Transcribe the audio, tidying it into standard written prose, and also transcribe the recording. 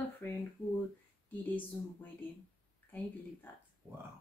Friend who did a Zoom wedding. Can you believe that? Wow.